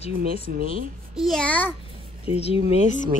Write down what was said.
Did you miss me? Yeah. Did you miss me?